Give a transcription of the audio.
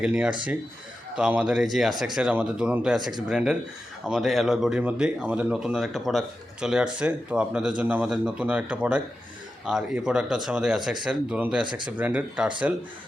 নিয়ে আসছি। তো আমাদের এই যে অ্যাসেক্সের, আমাদের দুরন্ত অ্যাসেক্স ব্র্যান্ডের আমাদের অ্যালয় বডির মধ্যে আমাদের নতুন আর একটা প্রোডাক্ট চলে আসছে। তো আপনাদের জন্য আমাদের নতুন আর একটা প্রোডাক্ট, আর এই প্রোডাক্টটা হচ্ছে আমাদের অ্যাসেক্সের দুরন্ত অ্যাসেক্স ব্র্যান্ডের টার্সেল।